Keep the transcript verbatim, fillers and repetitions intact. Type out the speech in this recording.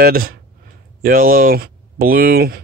Red, yellow, blue.